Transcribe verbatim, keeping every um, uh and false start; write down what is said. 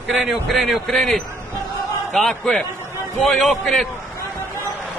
Okreni, okreni, okreni. Tako je. Tvoj okret.